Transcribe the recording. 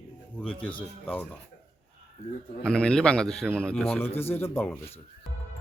উড়াইতেছে তাও না। মানে মেনলি বাংলাদেশের মনে হইতেছে। মনে হইতেছে এটা বাংলাদেশের।